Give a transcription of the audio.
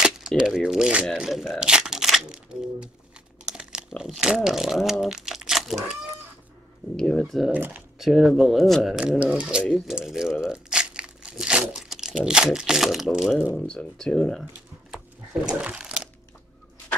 Yeah, but your wingman didn't have. 4. Don't say it out loud. What? Give it to Tuna Balloon. Who knows what he's gonna do with it? What's that? Send pictures of balloons and tuna.